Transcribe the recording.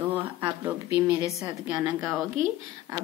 तो आप लोग भी मेरे साथ गाना गाओगी। आप।